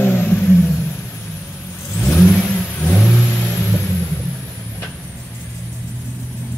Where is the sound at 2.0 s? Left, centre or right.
Left.